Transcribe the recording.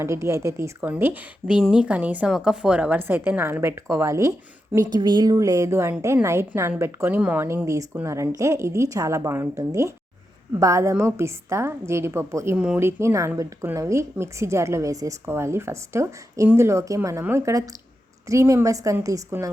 Quantity అయితే తీసుకోండి. దీన్ని కనీసం ఒక 4 అవర్స్ అయితే నానబెట్టుకోవాలి. మీకు వీలు లేదు అంటే నైట్ నానబెట్టుకొని మార్నింగ్ తీసుకున్నారంటే ఇది చాలా బాగుంటుంది. బాదము, పిస్తా, జీడిపప్పు ఈ మూడింటిని నానబెట్టుకున్నవి మిక్సీ జార్లో వేసేసుకోవాలి ఫస్ట్. ఇందులోకి మనము ఇక్కడ 3 మెంబర్స్ కానీ తీసుకున్నాం.